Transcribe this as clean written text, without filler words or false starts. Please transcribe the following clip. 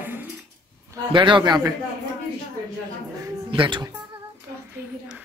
बैठो आप यहाँ पे बैठो।